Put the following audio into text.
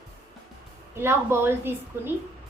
ఇలా ఒక బౌల్ తీసుకుని.